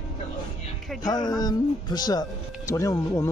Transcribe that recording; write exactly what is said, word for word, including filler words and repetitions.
他不是，昨天我们我们。